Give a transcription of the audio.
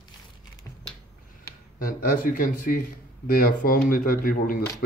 And as you can see, they are firmly tightly holding the